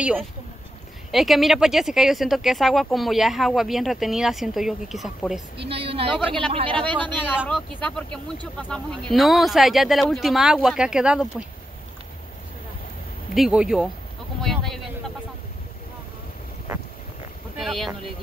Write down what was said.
Es que mira, pues Jessica, yo siento que esa agua, como ya es agua bien retenida, siento yo que quizás por eso. Y no hay una No, porque la primera vez no me agarró, quizás porque mucho pasamos en el agua. No, o sea, ya es de la última agua que ha quedado, pues. Digo yo. O como ya está lloviendo, está pasando. Porque a ella no le